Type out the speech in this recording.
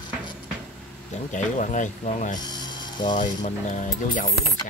Vẫn chạy các bạn ơi, ngon rồi. Rồi mình vô dầu với mình xào.